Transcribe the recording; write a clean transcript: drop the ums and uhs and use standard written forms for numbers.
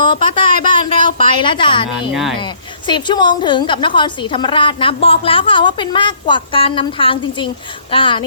ป้าใต้บ้านเราไปแล้วจ้า งานง่าย 10 ชั่วโมงถึงกับนครศรีธรรมราชนะ บอกแล้วค่ะว่าเป็นมากกว่าการนำทางจริงๆ